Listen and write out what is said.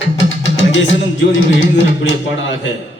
அழகேசனும் ஜோதியும் இணைந்து வரக்கூடிய பாடலாக.